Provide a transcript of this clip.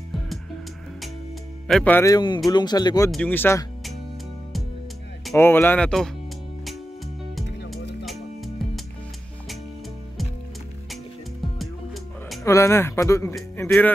Ay pare, yung gulong sa likod, yung isa. Oh, wala na to. Wala na. Hindi.